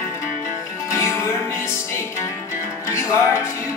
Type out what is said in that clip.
You were mistaken, you are too.